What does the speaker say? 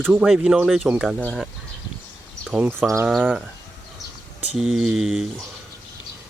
YouTube ให้พี่น้องได้ชมกันนะฮะ ท้องฟ้า ที่